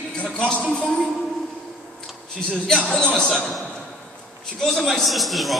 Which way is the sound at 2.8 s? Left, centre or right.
Centre.